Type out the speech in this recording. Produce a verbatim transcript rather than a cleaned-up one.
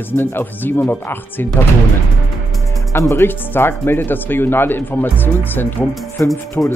Auf siebenhundertachtzehn Personen. Am Berichtstag meldet das Regionale Informationszentrum fünf Todesfälle.